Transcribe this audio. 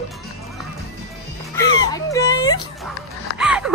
Guys.